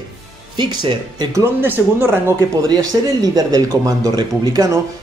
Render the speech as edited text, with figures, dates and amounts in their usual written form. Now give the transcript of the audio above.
Fixer, el clon de segundo rango que podría ser el líder del comando republicano.